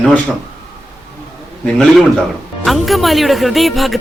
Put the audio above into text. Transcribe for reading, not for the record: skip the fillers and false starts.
അന്വേഷണം നിങ്ങളിലും ഉണ്ടാകണം. അങ്കമാലിയുടെ ഹൃദയഭാഗത്ത്.